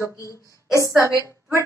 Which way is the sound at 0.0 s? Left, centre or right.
Left.